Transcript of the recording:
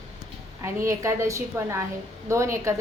आणि एकादशी पण आहे, दोन एकादशी.